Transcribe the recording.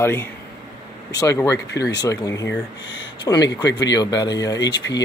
Recycle Right Computer Recycling here. Just want to make a quick video about a HP